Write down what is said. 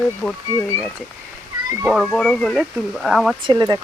ভর্তি হয়ে গেছে। বড় বড় হলে তুলব। আর আমার ছেলে দেখো।